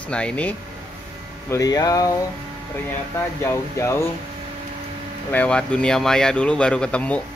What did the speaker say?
Nah, ini beliau ternyata jauh-jauh lewat dunia maya dulu baru ketemu.